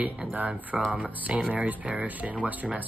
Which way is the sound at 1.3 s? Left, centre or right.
Right.